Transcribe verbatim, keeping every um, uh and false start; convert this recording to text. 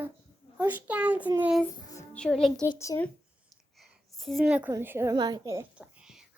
Hoş geldiniz. Şöyle geçin. Sizinle konuşuyorum arkadaşlar.